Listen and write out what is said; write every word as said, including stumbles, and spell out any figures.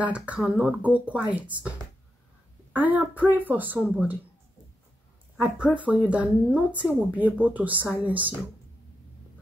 That cannot go quiet. I am praying for somebody. I pray for you that nothing will be able to silence you.